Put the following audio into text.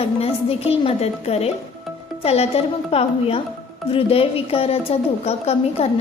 जगण्यास देखील मदत करेल. चला तर मग पाहूया हृदयविकाराचा धोका कमी करण्यास.